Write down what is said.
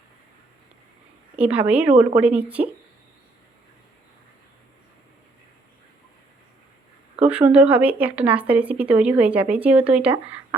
এভাবেই রোল করে নিচ্ছি। খুব সুন্দরভাবে একটা নাস্তা রেসিপি তৈরি হয়ে যাবে। যেহেতু এটা